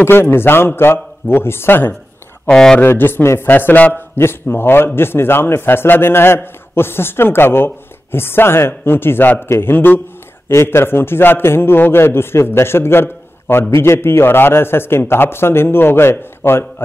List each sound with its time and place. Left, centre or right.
0.0 s a man's voice: left
2.4 s speech: centre
2.8 s a man's voice: left
4.2 s a man's voice: left
10.5 s a man's voice: left